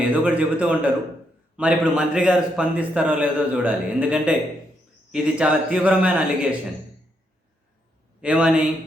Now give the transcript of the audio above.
ఏదో ఒకటి చెబుతూ ఉంటారు. మరి ఇప్పుడు మంత్రి గారు స్పందిస్తారో లేదో చూడాలి. ఎందుకంటే ఇది చాలా తీవ్రమైన అలిగేషన్. ఏమని?